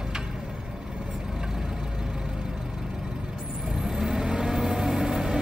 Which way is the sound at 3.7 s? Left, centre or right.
Centre.